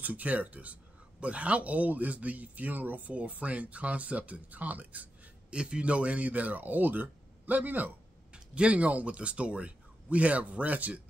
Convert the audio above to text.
Two characters. But how old is the funeral for a friend concept in comics? If you know any that are older, let me know. Getting on with the story, we have Ratchet.